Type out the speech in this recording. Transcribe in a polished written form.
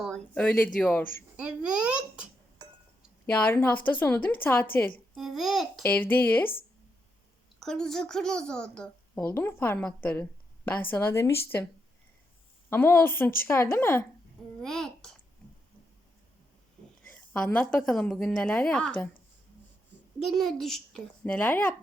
Öyle diyor. Evet. Yarın hafta sonu değil mi tatil? Evet. Evdeyiz. Kırmızı kırmızı oldu. Oldu mu parmakların? Ben sana demiştim. Ama olsun, çıkar değil mi? Evet. Anlat bakalım bugün neler yaptın? Yine düştü. Neler yaptın?